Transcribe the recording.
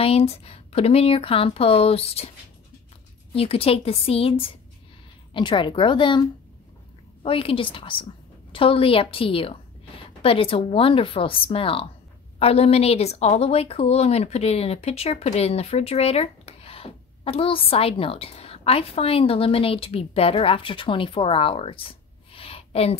Put them in your compost. You could take the seeds and try to grow them, or you can just toss them. Totally up to you. But it's a wonderful smell. Our lemonade is all the way cool. I'm going to put it in a pitcher, put it in the refrigerator. A little side note, I find the lemonade to be better after 24 hours. And